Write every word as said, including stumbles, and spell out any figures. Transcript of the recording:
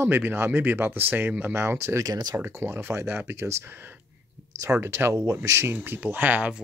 Maybe not, maybe about the same amount. Again, it's hard to quantify that because it's hard to tell what machine people have.